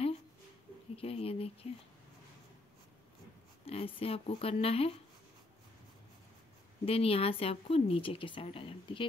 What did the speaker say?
ठीक है, ये देखिए ऐसे आपको करना है। Then यहाँ से आपको नीचे के साइड आ जाना, ठीक है।